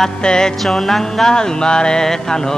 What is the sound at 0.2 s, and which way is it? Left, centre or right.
Music, left.